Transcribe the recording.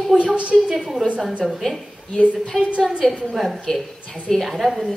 최고 혁신 제품으로 선정된 ES8000 제품과 함께 자세히 알아보는.